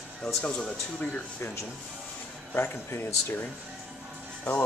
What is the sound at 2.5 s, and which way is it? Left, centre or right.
Speech, left.